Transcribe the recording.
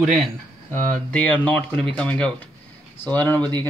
In, they are not going to be coming out. So I don't know whether you can.